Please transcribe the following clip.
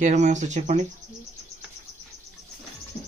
ఏమేమి వస్తుంది చెప్పండి.